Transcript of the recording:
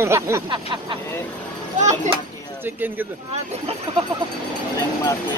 Chicken gitu.